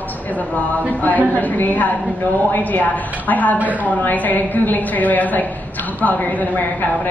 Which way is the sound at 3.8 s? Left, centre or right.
Left.